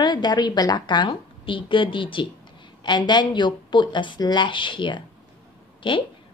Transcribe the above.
Dari belakang, 3 digit. And then you put a slash here. Okay.